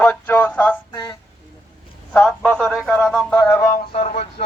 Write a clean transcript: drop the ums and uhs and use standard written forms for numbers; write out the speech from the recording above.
সর্বোচ্চ শাস্তি 7 বছরের কারাদণ্ড এবং সর্বোচ্চ।